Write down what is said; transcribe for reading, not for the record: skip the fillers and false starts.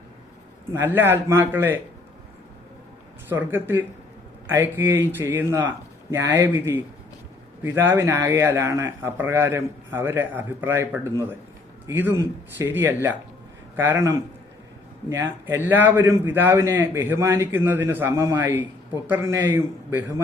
നല്ല ആത്മാക്കളെ സ്വർഗത്തിൽ അയക്കുകയും ചെയ്യുന്ന ന്യായവിധി പിതാവിനാകയാലാണ് അപ്രകാരം അവരെ അഭിപ്രായപ്പെടുന്നത്. ഇതും ശരിയല്ല. കാരണം എല്ലാവരും പിതാവിനെ ബഹുമാനിക്കുന്നതിന് സമമായി പുത്രനെയും.